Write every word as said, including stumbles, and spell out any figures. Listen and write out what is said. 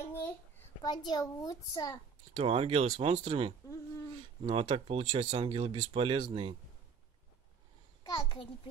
Они подерутся. Кто, ангелы с монстрами? Угу. Ну а так получается, ангелы бесполезные. Как они?